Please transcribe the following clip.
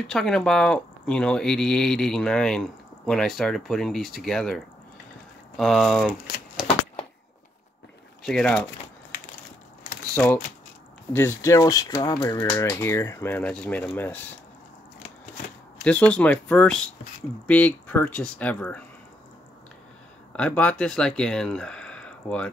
Talking about, you know, 88, 89 when I started putting these together. Check it out. So this Darryl Strawberry right here, man, I just made a mess. This was my first big purchase ever. I bought this like in what,